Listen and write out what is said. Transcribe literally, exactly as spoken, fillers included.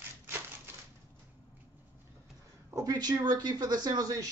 O P C rookie for the San Jose.